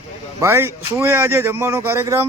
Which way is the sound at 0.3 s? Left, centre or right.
Centre.